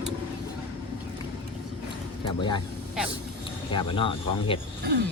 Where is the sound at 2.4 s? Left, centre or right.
Centre.